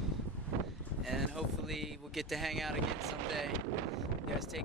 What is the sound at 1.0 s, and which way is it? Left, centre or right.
Speech, centre.